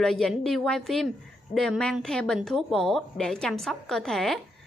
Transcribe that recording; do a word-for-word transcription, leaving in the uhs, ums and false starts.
Lệ Dĩnh đi quay phim đều mang theo bình thuốc bổ để chăm sóc cơ thể.